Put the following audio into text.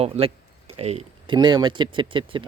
เล็กไอ้ทินเนอร์มาเช็ดเช็ดเช็ดเช็ด